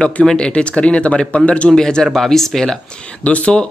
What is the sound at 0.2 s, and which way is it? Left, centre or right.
Speech, centre.